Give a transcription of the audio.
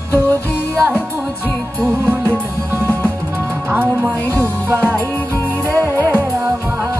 দরিয়ায় বুঝি কুল নাই, আমায় ডুবাইলি রে আমার।